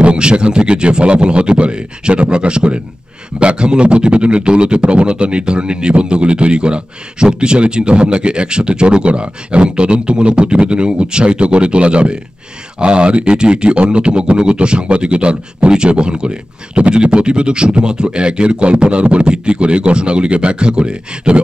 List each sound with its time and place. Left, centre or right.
0.0 s speech: right